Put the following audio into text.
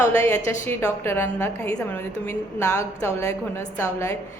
चावलाय याच्याशी डॉक्टरांना काही संबंध, म्हणजे तुम्ही नाग चावलाय, घोणस चावलाय.